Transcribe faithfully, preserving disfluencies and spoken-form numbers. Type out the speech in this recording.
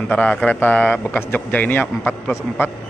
Antara kereta bekas Jogja ini yang empat plus empat.